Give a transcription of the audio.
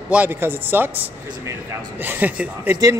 Why? Because it sucks? Because it made 1,000 plus. It didn't.